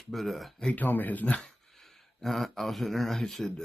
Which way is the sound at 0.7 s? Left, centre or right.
Left.